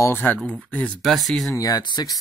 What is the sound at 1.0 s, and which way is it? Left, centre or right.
Speech, centre.